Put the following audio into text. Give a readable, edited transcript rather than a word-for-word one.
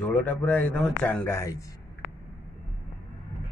ଝୋଳଟା ପୁରା ଏକଦମ ଚାଙ୍ଗା ହେଇଛି।